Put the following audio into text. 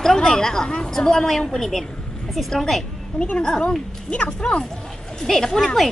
Strong ka eh, di ba? Oh. Subukan mo ngayong punitin. Kasi strong ka eh. Punitin ng strong. Hindi na ako strong. Hindi, napunit mo eh.